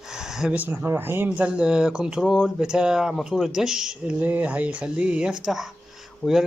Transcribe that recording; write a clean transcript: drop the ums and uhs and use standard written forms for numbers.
بسم الله الرحمن الرحيم. ده ال control بتاع موتور الدش اللي هيخليه يفتح ويرجع.